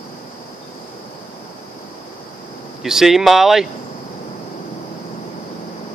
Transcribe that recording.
You see Molly?